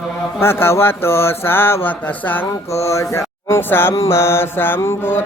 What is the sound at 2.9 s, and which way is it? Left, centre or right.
Speech, left.